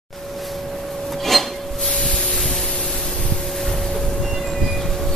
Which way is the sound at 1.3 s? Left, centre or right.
Centre.